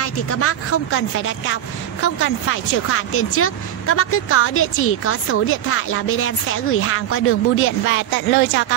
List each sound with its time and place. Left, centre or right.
0.0 s speech: left